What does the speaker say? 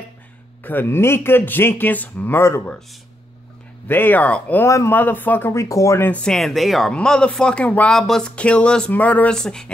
Kenneka Jenkins murderers. They are on motherfucking recording saying they are motherfucking robbers, killers, murderers,